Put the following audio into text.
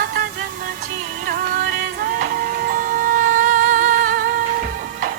आता जन्माची डोर.